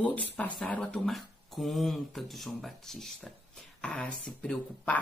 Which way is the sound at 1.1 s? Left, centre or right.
Centre.